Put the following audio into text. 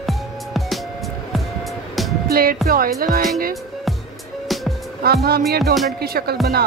Plate पे oil लगाएंगे। अब हम ये डोनट की शक्ल बना।